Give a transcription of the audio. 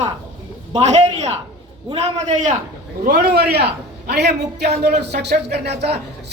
बाहेर या, उन्हामध्ये या, रोडवर या आणि हे मुक्ती आंदोलन सक्सेस करण्याचा.